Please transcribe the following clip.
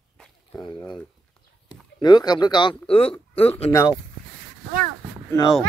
Trời ơi. Nước không đó con, ướt, ướt no. No.